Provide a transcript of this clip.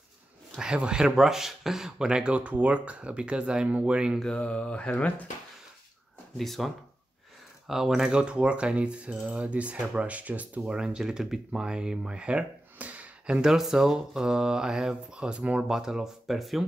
I have a hairbrush when I go to work because I'm wearing a helmet, this one. When I go to work, I need this hairbrush just to arrange a little bit my hair. And also I have a small bottle of perfume.